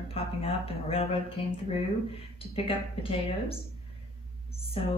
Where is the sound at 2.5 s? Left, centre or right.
Centre.